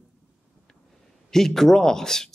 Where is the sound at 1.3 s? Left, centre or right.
Centre.